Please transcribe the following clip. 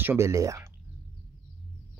Bèlè a.